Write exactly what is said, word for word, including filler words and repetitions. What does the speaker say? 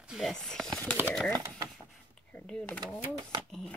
This here, her Doodlebles, and